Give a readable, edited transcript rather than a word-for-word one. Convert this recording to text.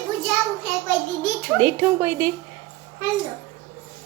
બુજાવું હે કોઈ દી દીઠું? દીઠું કોઈ દી? હેલો.